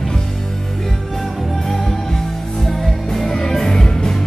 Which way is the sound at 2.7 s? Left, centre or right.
Centre.